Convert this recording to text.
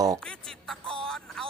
อก พี่จิตรกรเอา